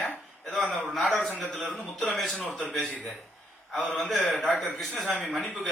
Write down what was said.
ஏதோ அந்த ஒரு நாடார் சங்கத்திலிருந்து முத்துரமேசன் ஒருத்தர் பேசியிருக்காரு. அவர் வந்து டாக்டர் கிருஷ்ணசாமி மன்னிப்பு.